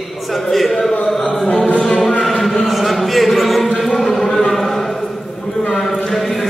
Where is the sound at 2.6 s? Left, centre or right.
Centre.